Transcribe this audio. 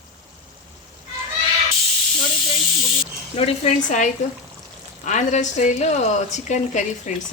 ನೋಡಿ ಫ್ರೆಂಡ್ಸ್, ಆಯಿತು. Andhra style chicken curry friends.